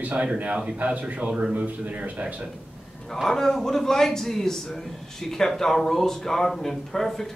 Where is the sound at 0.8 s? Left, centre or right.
Right.